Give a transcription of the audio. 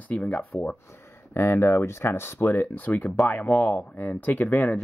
Steven got 4. And we just kind of split it so we could buy them all and take advantage.